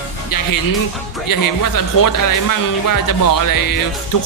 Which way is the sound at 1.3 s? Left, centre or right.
Left.